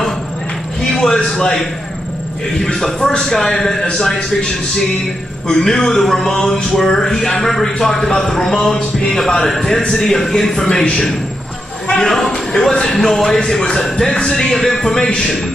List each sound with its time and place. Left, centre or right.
0.8 s a man's voice: centre
2.6 s a man's voice: centre